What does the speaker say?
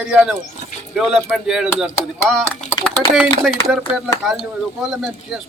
ఏరియాను డెవలప్మెంట్ చేయడం జరుగుతుంది. మా ఒకటే ఇంట్లో ఇద్దరు పేర్ల కాలనీ ఉంది. ఒకవేళ మేము.